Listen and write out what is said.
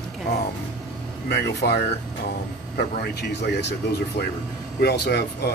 Okay. Mango fire, pepperoni cheese, like I said, those are flavored. We also have